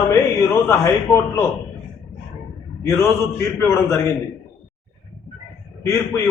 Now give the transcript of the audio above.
ఈరోజు హైకోర్టులో ఈరోజు తీర్పు ఇవ్వడం జరిగింది. తీర్పు.